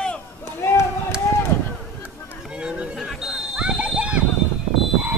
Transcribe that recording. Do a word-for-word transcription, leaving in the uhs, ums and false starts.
Valeu, valeu!